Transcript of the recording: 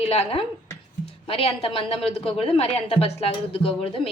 ఇలాగా మరి అంత మందం రుద్దుకోకూడదు, మరి అంత పచ్చలాగా రుద్దుకోకూడదు.